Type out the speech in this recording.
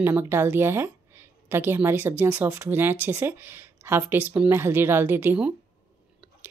नमक डाल दिया है ताकि हमारी सब्जियां सॉफ्ट हो जाएं अच्छे से। हाफ टी स्पून मैं हल्दी डाल देती हूँ।